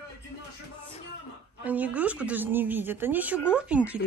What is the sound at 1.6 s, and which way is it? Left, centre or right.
Speech, centre.